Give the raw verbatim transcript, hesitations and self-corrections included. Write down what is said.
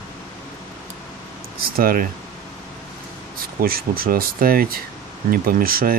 Старый скотч лучше оставить, не помешает.